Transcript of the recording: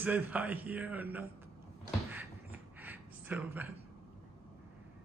Said hi here or not? So bad.